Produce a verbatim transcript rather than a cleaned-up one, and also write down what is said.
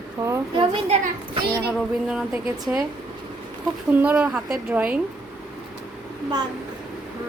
ও রবীন্দ্রনাথ। এই দেখো রবীন্দ্রনাথ এঁকেছে, খুব সুন্দর ওর হাতের ড্রয়িং। বাঘ।